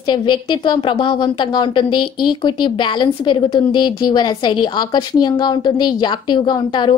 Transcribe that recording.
వ్యక్తిత్వం ప్రభావవంతంగా ఉంటుంది. ఈక్విటీ బ్యాలెన్స్ పెరుగుతుంది. జీవన శైలి ఆకర్షణీయంగా ఉంటుంది. యాక్టివ్ గా ఉంటారు.